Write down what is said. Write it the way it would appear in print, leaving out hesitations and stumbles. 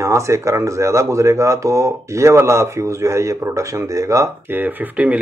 यहाँ से करंट ज्यादा गुजरेगा तो ये वाला फ्यूज जो है ये प्रोटेक्शन देगा कि 50 मिली।